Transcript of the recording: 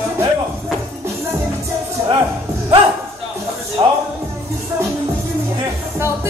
일곱, 여덟, 아홉, 오케이. 나.